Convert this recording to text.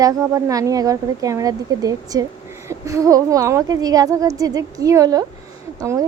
দেখো আবার নানি একবার করে ক্যামেরার দিকে দেখছে, ও আমাকে জিজ্ঞাসা করছে যে কি হলো, আমাকে।